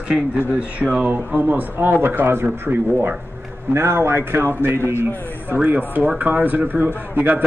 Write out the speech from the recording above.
Came to this show, almost all the cars were pre-war. Now I count maybe 3 or 4 cars that are pre-war. You got